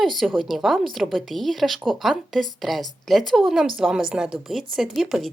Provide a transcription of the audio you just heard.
Сьогодні вам зробити іграшку антистрес. Для цього нам з вами знадобиться дві повітряні.